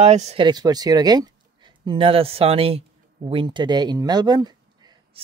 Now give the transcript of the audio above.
Guys, Head Experts here again. Another sunny winter day in Melbourne.